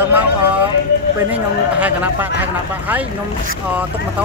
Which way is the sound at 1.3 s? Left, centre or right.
Centre.